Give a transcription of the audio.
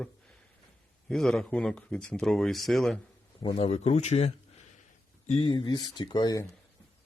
І за рахунок відцентрової сили вона викручує, і віск стікає.